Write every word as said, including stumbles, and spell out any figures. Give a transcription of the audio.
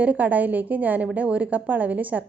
ഒരു കടായിലേക്ക് ഞാനിവിടെ ഒരു കപ്പ് അളവിൽ ശർക്കര.